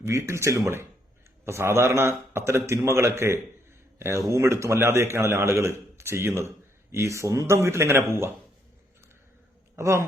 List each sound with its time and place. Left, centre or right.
0.0 s a man's voice: right
9.7 s speech: right